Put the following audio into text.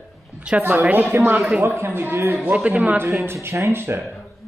Շատ վատ է, այդ պիտի մաքրենք։ What can we do? What can we do to change that?